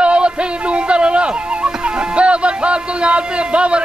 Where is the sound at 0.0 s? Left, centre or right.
Right.